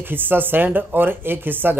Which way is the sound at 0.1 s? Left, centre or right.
Right.